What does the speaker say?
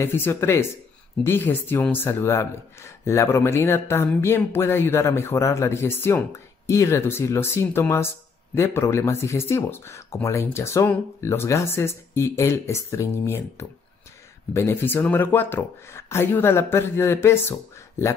Beneficio 3. Digestión saludable. La bromelina también puede ayudar a mejorar la digestión y reducir los síntomas de problemas digestivos, como la hinchazón, los gases y el estreñimiento. Beneficio número 4. Ayuda a la pérdida de peso. La